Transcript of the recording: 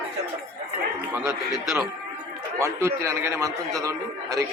బంగారు తల్లి ఇద్దరు 1 2 3 అనగానే మంత్రం చదవండి. హరే.